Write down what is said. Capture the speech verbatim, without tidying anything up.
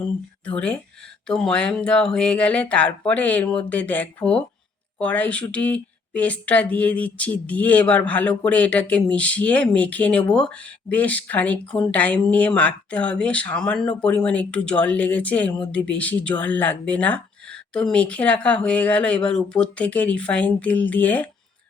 ধরে। তো ময়াম দেওয়া হয়ে গেলে তারপরে এর মধ্যে দেখো কড়াইশুঁটি পেস্টটা দিয়ে দিচ্ছি। দিয়ে এবার ভালো করে এটাকে মিশিয়ে মেখে নেব। বেশ খানিকক্ষণ টাইম নিয়ে মাখতে হবে। সামান্য পরিমাণে একটু জল লেগেছে, এর মধ্যে বেশি জল লাগবে না। তো মেখে রাখা হয়ে গেল। এবার উপর থেকে রিফাইন তেল দিয়ে।